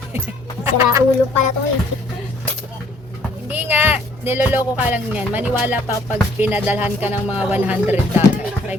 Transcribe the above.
Sira ulo pala to eh. Hindi nga, niloloko ka lang yan. Maniwala pa pag pinadalhan ka ng mga $100.